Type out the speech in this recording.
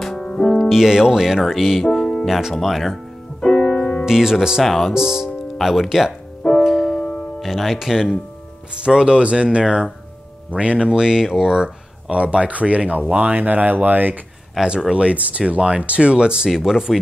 E Aeolian or E natural minor, these are the sounds I would get. And I can throw those in there randomly or by creating a line that I like as it relates to line 2. Let's see, what if we